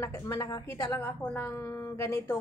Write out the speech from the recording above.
Nakakita lang ako ng ganitong.